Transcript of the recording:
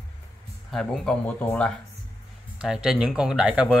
24 con Motorola. Đây, trên những con đại cover.